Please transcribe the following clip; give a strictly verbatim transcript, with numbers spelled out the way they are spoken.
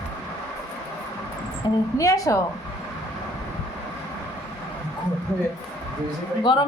নিয়ে এসো। গরম।